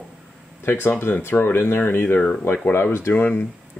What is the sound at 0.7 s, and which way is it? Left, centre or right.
Speech, left.